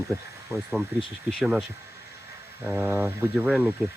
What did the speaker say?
Ось вам трішечки ще наших будівельників.